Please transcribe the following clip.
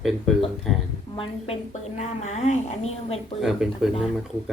เป็นปืนแทน มันเป็นปืนหน้าไม้ อันนี้มันเป็นปืน เออเป็นปืนนั่นมาคู่กัน